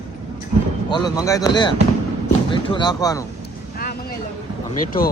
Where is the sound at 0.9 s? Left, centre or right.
Centre.